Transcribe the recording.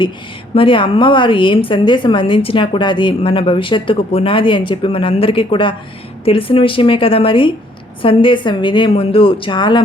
మరి అమ్మవారు ఏం సందేశం అందించినా కూడా అది మన భవిష్యత్తుకు పునాది అని చెప్పి మనందరికీ కూడా తెలిసిన విషయమే కదా. మరి సందేశం వినే ముందు చాలా